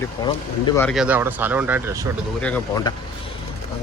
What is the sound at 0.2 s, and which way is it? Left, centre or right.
Speech, centre.